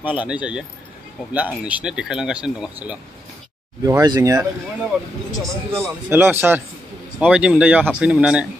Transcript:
मा लानाय जायो, अब्ला आं नोंसोरनो देखायलांगासिनो दङ। चलो बेवहाय जोङो। हेल' सार, माबायदि मोनदों बेयाव हाबफैनो मोननानै?